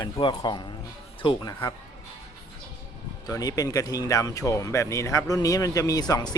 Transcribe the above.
อนพวกของถูกนะครับ ตัวนี้เป็นกระทิงดำโฉมแบบนี้นะครับ รุ่นนี้มันจะมี2